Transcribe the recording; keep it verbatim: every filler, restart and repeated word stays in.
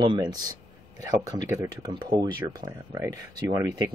Elements that help come together to compose your plan, right? So you want to be thinking